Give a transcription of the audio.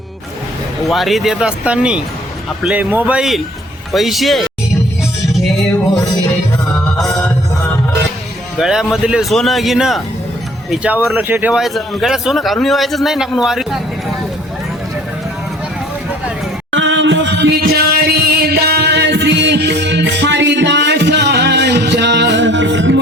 वारीत येत असताना आपले मोबाईल, पैसे, गळ्यामधले सोनं गिनं याच्यावर लक्ष ठेवायचं आणि गळ्यात सोनं घालून येवायचंच नाही ना आपण वारी. मुक्तिचारी दासी हरिदासांच्या.